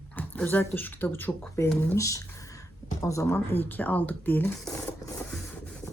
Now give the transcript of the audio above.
Özellikle şu kitabı çok beğenilmiş. O zaman iyi ki aldık diyelim.